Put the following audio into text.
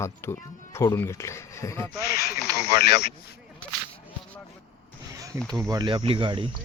हात फोडून घेतले. इथं उभारली आपली गाडी.